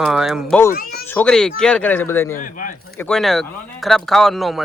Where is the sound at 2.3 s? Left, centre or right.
Left.